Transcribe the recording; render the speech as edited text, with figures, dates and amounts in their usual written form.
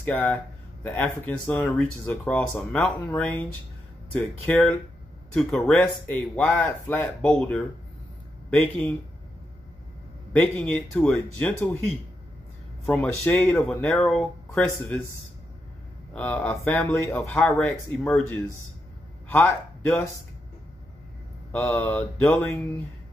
Sky, the African sun reaches across a mountain range to caress a wide, flat boulder, baking it to a gentle heat. From a shade of a narrow crevice, a family of hyrax emerges. Hot dusk, dulling.